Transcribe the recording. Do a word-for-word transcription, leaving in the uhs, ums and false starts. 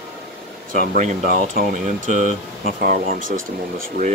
So I'm bringing dial tone into my fire alarm system on this red.